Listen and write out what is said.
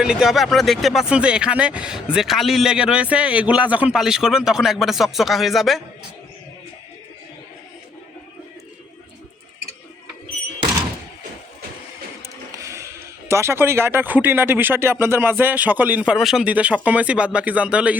নিতে হবে। আপনারা দেখতে পাচ্ছেন যে এখানে যে কালি লেগে রয়েছে, এগুলা যখন পালিশ করবেন তখন একবারে চকচকা হয়ে যাবে। তো আশা করি গাড়িটার খুঁটিনাটি বিষয়টি আপনাদের মাঝে সকল ইনফরমেশন দিতে সক্ষম হয়েছি। বাদ বাকি জানতে হলে।